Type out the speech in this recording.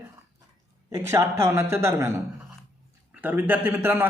158च्या दरम्यान. तर विद्यार्थी मित्रांनो.